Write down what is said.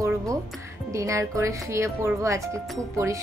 করব, ডিনার করে শুয়ে পড়বো। আজকে খুব পরিশ্রম।